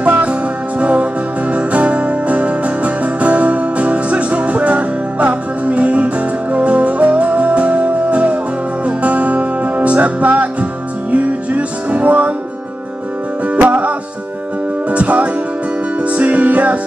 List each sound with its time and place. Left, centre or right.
0.0 s music: right
13.6 s music: right